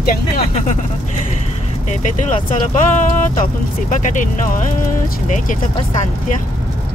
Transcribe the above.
Chẳng nữa. Thì bây giờ là sau đó bó tàu phân sĩ bác cái đình nó chỉ để chế cho bác sàn thia.